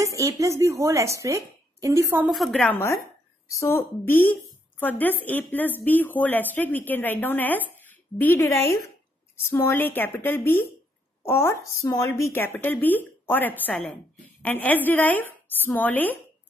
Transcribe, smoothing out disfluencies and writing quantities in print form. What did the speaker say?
This A plus B whole asterisk in the form of a grammar. So B, for this A plus B whole asterisk, we can write down as B derive small a capital B or small b capital B or epsilon, and S derive small a,